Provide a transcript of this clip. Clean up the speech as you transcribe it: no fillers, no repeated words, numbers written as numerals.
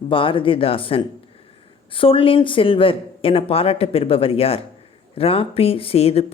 பாரதிதாசன். சொல்லின் செல்வர் என பாராட்ட பெறுபவர் யார்? ரா.பி. சேது.